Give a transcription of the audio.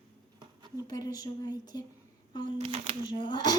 Не переживайте. А он не кружила.